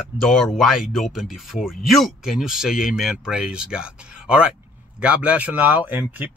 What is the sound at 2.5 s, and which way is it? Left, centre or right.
Speech, centre.